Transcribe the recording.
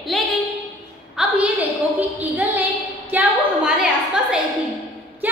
ले गई। अब ये देखो कि ईगल ने क्या वो हमारे आसपास आई थी? क्या?